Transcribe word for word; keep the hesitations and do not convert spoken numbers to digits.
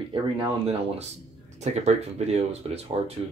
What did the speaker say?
Every now and then I want to take a break from videos, but it's hard to.